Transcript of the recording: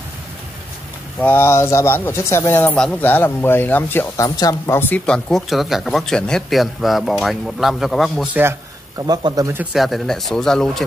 Và giá bán của chiếc xe bên em đang bán mức giá là 15 triệu 800, bao ship toàn quốc cho tất cả các bác chuyển hết tiền và bảo hành 1 năm cho các bác mua xe. Các bác quan tâm đến chiếc xe thì liên hệ số Zalo trên.